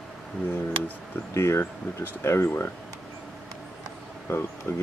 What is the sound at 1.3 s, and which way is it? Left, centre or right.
Speech, left.